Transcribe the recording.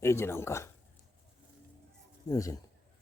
এই যে লঙ্কা, বুঝেছেন?